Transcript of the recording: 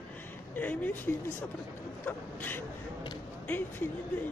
E ai miei figli soprattutto, e ai figli dei